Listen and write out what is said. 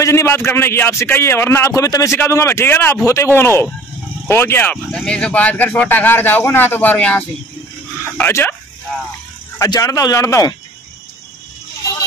नहीं बात करने की, आप सिखाइए, वरना आपको भी तमीज सिखा दूंगा मैं, ठीक है ना? आप होते कौन हो क्या आप? तमीज से बात कर, छोटा घर जाओगे ना तो बारो यहाँ से। अच्छा, जानता हूँ जानता हूँ।